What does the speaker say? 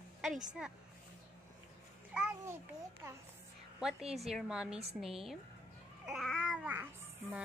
Arisa. Bonnie Bikas. What is your mommy's name? Lawas.